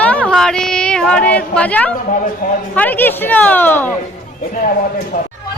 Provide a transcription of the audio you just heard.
হরে হরে বাজাও, হরে কৃষ্ণ।